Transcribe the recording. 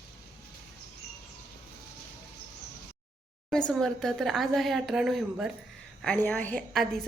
समर्थ. तर आज आहे 18 नोव्हेंबर आणि आहे आधीच.